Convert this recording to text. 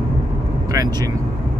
Trenčín.